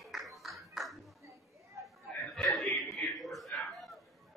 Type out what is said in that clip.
And the penalty.